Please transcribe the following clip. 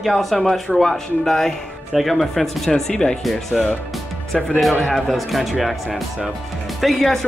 Y'all so much for watching today. I got my friends from Tennessee back here, so except for they don't have those country accents. So thank you guys for